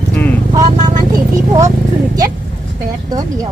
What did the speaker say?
อืม พอมาวันที่16คือ78ตัวเดียว